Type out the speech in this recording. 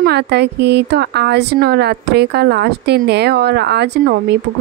माता की। तो आज नवरात्रि का लास्ट दिन है और आज नवमी।